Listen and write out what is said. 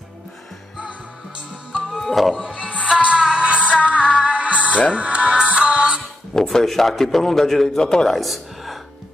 Ó. Vendo? Vou fechar aqui para não dar direitos autorais.